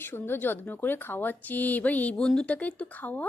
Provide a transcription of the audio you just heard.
সুন্দর যত্ন করে খাওয়াচ্ছি। এবার এই বন্ধুটাকে একটু খাওয়া।